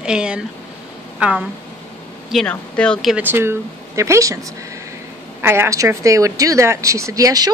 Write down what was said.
And, you know, they'll give it to their patients. I asked her if they would do that. She said, yeah, sure.